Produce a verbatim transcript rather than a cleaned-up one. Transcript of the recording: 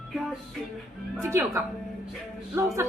จะเกี่ยวกับ โลกสัก